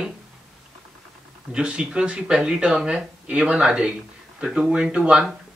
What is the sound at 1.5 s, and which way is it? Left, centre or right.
Speech, centre.